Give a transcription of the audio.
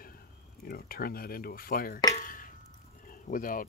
You know, turn that into a fire without